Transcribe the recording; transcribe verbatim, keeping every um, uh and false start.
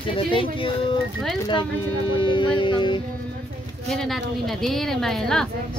Thank you. Welcome, welcome. मेरो नातिनीलाई धेरै माया ल।